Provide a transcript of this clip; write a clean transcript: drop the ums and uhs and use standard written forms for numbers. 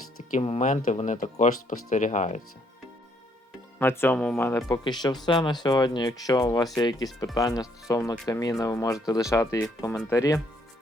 Такі моменти, вони також спостерігаються. На цьому в мене поки що все на сьогодні. Якщо у вас є якісь питання стосовно каміна, ви можете лишати їх в коментарі.